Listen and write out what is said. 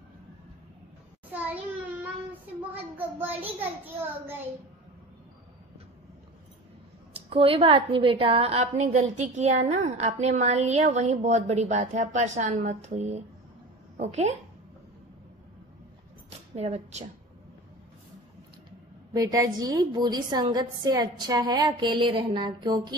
Sorry मम्मा, मुझसे बहुत बड़ी गलती हो गई। कोई बात नहीं बेटा, आपने गलती किया ना, आपने मान लिया, वही बहुत बड़ी बात है। आप परेशान मत होइए, ओके मेरा बच्चा। बेटा जी, बुरी संगत से अच्छा है अकेले रहना, क्योंकि।